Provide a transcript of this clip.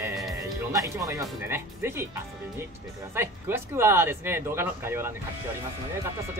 いろんな生き物いますんでね、ぜひ遊びに来てください。詳しくはですね、動画の概要欄に貼っておりますので、よかったらそちら。